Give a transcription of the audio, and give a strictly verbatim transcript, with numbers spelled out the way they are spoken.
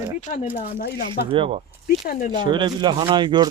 Bir tane lahana İlan bak. Şuraya bak. Bir tane lahana. Şöyle bir lahanayı gördüm.